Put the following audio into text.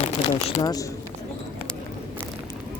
Arkadaşlar.